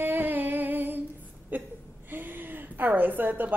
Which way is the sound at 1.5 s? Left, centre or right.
Right.